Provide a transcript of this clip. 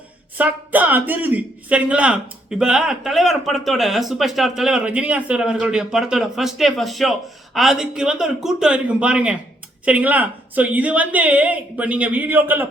சத்தம் அதிருது, சரிங்களா? இப்போ தலைவர் படத்தோட சூப்பர் ஸ்டார் தலைவர் ரஜினிகாந்த் சார் அவர்களுடைய படத்தோட first day first show, அதுக்கு வந்து ஒரு கூட்டம் இருக்கும் பாருங்க, சரிங்களா? ஸோ இது வந்து இப்போ நீங்கள் வீடியோக்களில்.